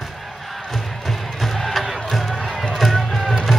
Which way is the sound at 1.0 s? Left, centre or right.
Centre.